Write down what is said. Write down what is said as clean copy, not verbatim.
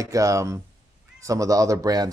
Some of the other brands.